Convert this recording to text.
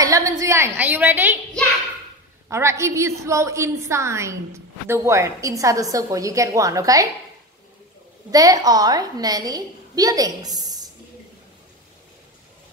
Lâm and Duy Anh, are you ready? Yeah. Alright, if you throw inside the word, inside the circle, you get one, okay? There are many buildings.